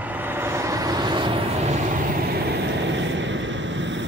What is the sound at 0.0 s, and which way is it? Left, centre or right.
Vehicle, centre.